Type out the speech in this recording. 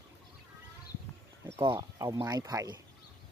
แล้วก็เอาไม้ไผ่